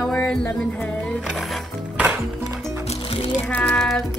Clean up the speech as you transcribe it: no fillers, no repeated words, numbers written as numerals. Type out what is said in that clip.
Our Lemonheads. We have